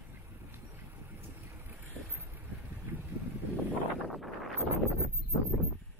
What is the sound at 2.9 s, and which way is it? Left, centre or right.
Boat, right.